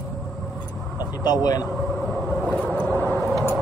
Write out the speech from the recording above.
Así está buena.